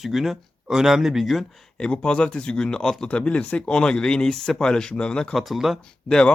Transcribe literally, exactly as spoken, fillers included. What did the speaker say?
Günü önemli bir gün. E, bu pazartesi gününü atlatabilirsek ona göre yine hisse paylaşımlarına katılda devam.